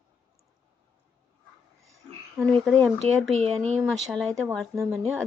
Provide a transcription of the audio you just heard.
మనం ఇక్కడ ఎంటీఆర్ బిర్యానీ మసాలా అయితే వాడుతున్నామండి.